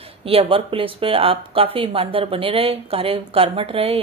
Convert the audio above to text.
या work place पे आप काफ़ी ईमानदार बने रहे, कार्य कर्मठ रहे।